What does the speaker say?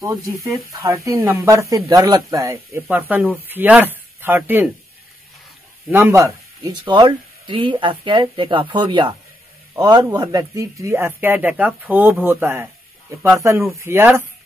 तो जिसे 13 नंबर से डर लगता है, a person who fears 13 number is called triskaidekaphobia, और वह व्यक्ति ट्रिस्काइडेकाफोब होता है। A person who fears